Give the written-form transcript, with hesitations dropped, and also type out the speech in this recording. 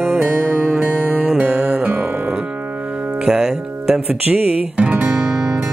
Okay, then for G,